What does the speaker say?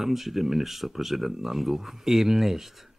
Haben Sie den Ministerpräsidenten angerufen? Eben nicht.